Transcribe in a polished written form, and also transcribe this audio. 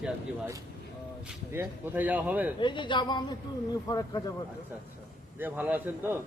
আর কি ভাই, দিয়ে কোথায় যাওয়া হবে? এই যে যাবো আমি একটু নিউ ফরাক্কা যাবো। আচ্ছা আচ্ছা, দিয়ে ভালো আছেন তো?